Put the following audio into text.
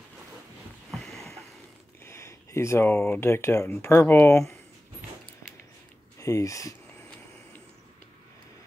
He's all decked out in purple. He's